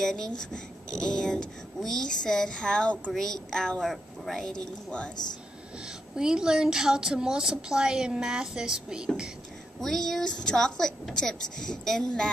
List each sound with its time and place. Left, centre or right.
0.0 s speech: centre
5.1 s speech: left
6.1 s a woman's voice: centre
9.8 s speech: centre